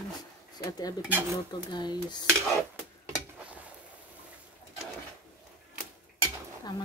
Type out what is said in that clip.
Si Ate Abit magluto, guys. Tama.